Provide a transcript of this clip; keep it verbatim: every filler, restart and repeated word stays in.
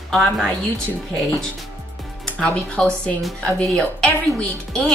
On my YouTube page, I'll be posting a video every week. And